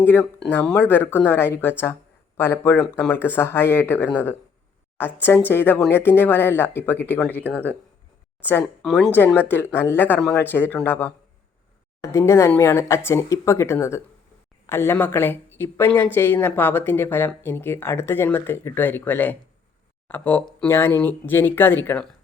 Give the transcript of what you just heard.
എങ്കിലും നമ്മൾ വെറുക്കുന്നവരായിരിക്കും അച്ഛാ പലപ്പോഴും നമ്മൾക്ക് സഹായിയായിട്ട് വരുന്നത്. അച്ഛൻ ചെയ്ത പുണ്യത്തിന്റെ ഫലമല്ല ഇപ്പോൾ കിട്ടിക്കൊണ്ടിരിക്കുന്നത്. അച്ഛൻ മുൻ ജന്മത്തിൽ നല്ല കർമ്മങ്ങൾ ചെയ്തിട്ടുണ്ടാവാം. അതിന്റെ നന്മയാണ് അച്ഛന് ഇപ്പോൾ കിട്ടുന്നത്. അല്ല മക്കളെ, ഇപ്പം ഞാൻ ചെയ്യുന്ന പാപത്തിന്റെ ഫലം എനിക്ക് അടുത്ത ജന്മത്തിൽ കിട്ടുമായിരിക്കും അല്ലേ? അപ്പോൾ ഞാനിനി ജനിക്കാതിരിക്കണം.